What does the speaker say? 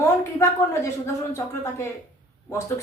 কৃপা করলো যে সুদর্শন চক্র তাকে মস্তক।